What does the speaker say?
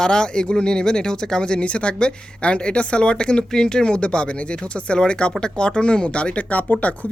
তারা এগুলো নিয়ে নেবেন। এটা হচ্ছে কামিজের নিচে থাকবে। অ্যান্ড এটা সালোয়ারটা কিন্তু প্রিন্টের মধ্যে পাবেন। এই যে এটা হচ্ছে সালোয়ারের কাপড়টা কটনের মধ্যে, আর এটা কাপড়টা খুবই